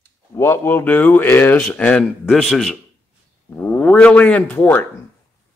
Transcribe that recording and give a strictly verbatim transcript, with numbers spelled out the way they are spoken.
What we'll do is, and this is really important,